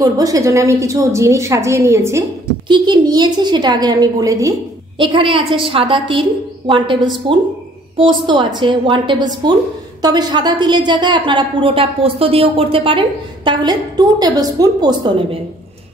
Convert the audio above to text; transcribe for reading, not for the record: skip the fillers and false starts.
করবো, সেজন্য আমি কিছু জিনিস সাজিয়ে নিয়েছি। কি কি নিয়েছি সেটা আগে আমি বলে দিই। এখানে আছে সাদা তিল 1 টেবিল স্পুন, পোস্ত আছে 1 টেবিল স্পুন। তবে সাদা তিলের জায়গায় আপনারা পুরোটা পোস্ত দিয়েও করতে পারেন, তাহলে 2 টেবিল স্পুন পোস্ত নেবেন।